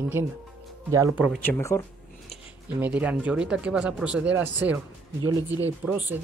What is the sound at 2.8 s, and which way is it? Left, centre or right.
Speech, centre.